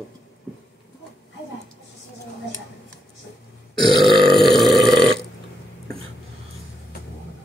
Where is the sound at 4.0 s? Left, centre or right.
Centre.